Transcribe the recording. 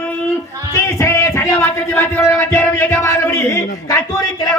கஸ்தூரி திலகம்.